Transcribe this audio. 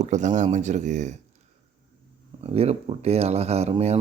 தாங்க அமைஞ்சிருக்கு. வீரப்பூட்டே அழகாக அருமையான.